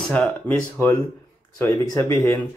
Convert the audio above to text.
Sa mess hall. So ibig sabihin,